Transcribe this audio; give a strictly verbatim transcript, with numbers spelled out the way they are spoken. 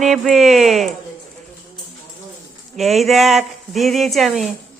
নেবে। এই দেখ, দিয়ে দিয়েছি আমি।